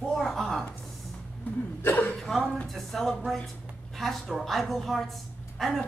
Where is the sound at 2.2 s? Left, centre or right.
Centre.